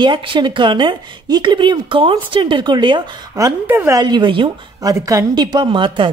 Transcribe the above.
ரியாக்ஷனுக்கான equilibrium constant இருக்கும் இல்லையா, அந்த வேல்யூவையும் அது கண்டிப்பாக மாற்றாது.